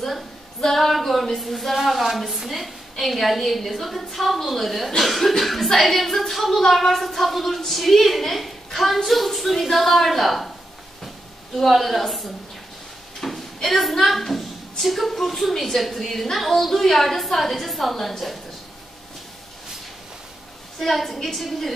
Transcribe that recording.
Zarar görmesini, zarar vermesini engelleyebiliriz. Bakın tabloları, mesela evlerimizde tablolar varsa tabloları çivi yerine kanca uçlu vidalarla duvarlara asın. En azından çıkıp kurtulmayacaktır yerinden, olduğu yerde sadece sallanacaktır. Selahattin, geçebiliriz.